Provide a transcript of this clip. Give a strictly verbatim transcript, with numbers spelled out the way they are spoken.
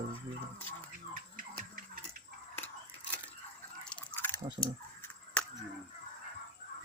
আসলে।